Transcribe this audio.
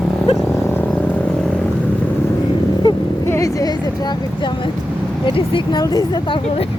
এই যে ট্রাফিক জ্যামে এটি সিগন্যাল দিয়েছে, তারপরে।